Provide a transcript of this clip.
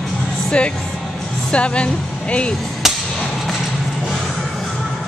6, 7, 8.